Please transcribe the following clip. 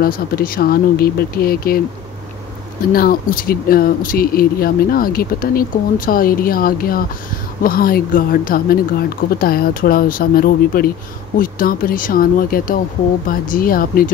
सा परेशान हो गई। बट ये है कि ना उसी एरिया में ना आगे पता नहीं कौन सा एरिया आ गया, वहाँ एक गार्ड था। मैंने गार्ड को बताया, थोड़ा सा मैं रो भी पड़ी। वो इतना परेशान हुआ, कहता ओहो बाजी आपने जो।